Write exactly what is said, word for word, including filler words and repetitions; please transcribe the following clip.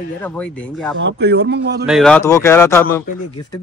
ये ना वही देंगे आपको। आप कोई और मंगवा दो। नहीं, रात वो कह रहा था। आपके लिए गिफ्ट।